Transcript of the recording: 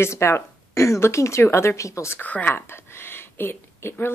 Is about looking through other people's crap. It really